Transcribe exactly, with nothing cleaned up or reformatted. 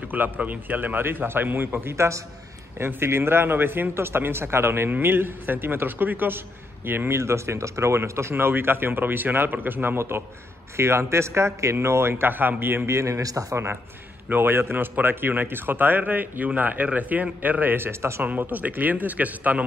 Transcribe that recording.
Matrícula provincial de Madrid, las hay muy poquitas. En cilindrada novecientos también sacaron en mil centímetros cúbicos y en mil doscientos. Pero bueno, esto es una ubicación provisional porque es una moto gigantesca que no encaja bien bien en esta zona. Luego ya tenemos por aquí una X J R y una R cien R S. Estas son motos de clientes que se están